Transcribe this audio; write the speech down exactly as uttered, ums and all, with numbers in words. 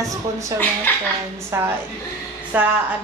Sponsor mga friends sa sa.